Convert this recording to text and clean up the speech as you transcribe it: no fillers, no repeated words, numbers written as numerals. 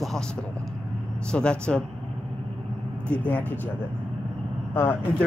the hospital. So that's the advantage of it. And there.